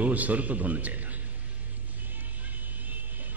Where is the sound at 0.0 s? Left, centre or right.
Right.